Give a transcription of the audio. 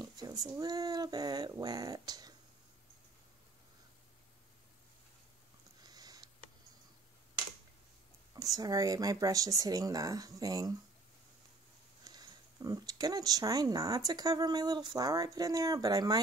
It feels a little bit wet. Sorry, my brush is hitting the thing. I'm gonna try not to cover my little flower I put in there, but I might.